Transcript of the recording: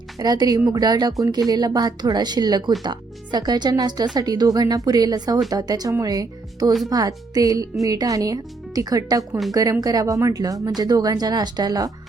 रात्री मुगडाळ टाकून केलेला भात थोडा शिल्लक होता. सकाळच्या नाश्त्यासाठी दोघांना पुरेल असा होता, त्याच्यामुळे तोच भात तेल, मीठ आणि तिखट टाकून गरम करावा म्हटलं, म्हणजे दोघांच्या नाश्त्याला.